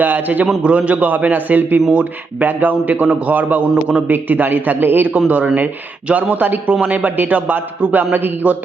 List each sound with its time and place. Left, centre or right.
0.0 s a man's voice: right
1.9 s a man's voice: centre
6.1 s a man's voice: right